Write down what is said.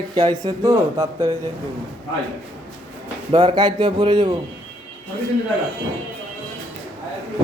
আইছে তো তাড়াতাড়ি যেতে ডয়ার কাইতে পড়ে যাবো।